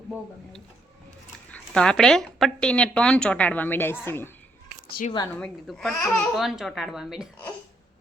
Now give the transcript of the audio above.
બહુ ગમે એવું. તો આપણે પટ્ટીને ટોન ચોંટાડવા માંડ્યા છીએ. જીવવાનું મેં કીધું, પટ્ટીને ટોન ચોંટાડવા માંડ્યા.